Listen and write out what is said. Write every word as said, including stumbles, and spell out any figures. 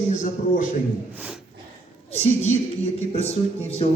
Запрошені. Всі дітки, які присутні в цьому.